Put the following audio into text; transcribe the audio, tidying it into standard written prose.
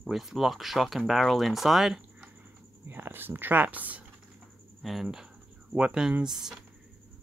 With lock, shock and barrel inside. We have some traps and weapons.